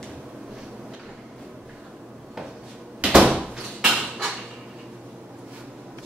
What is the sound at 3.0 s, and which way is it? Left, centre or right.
Door, centre.